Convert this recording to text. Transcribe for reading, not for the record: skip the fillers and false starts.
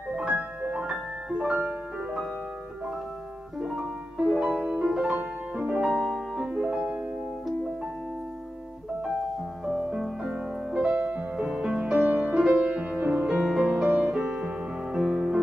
(no speech)